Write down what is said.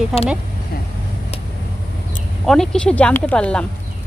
এখানে। হ্যাঁ। অনেক কিছু জানতে পারলাম।